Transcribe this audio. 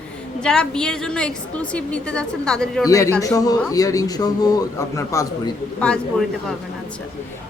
যারা বিয়ের জন্য এক্সক্লুসিভ নিতে যাচ্ছেন তাদের জন্য ইয়ারিং সহ আপনার 5 ভরি। 5 ভরিতে পাবেন। আচ্ছা।